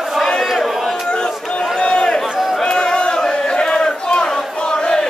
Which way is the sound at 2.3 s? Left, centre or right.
Centre.